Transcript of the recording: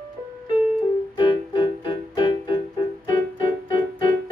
(no speech)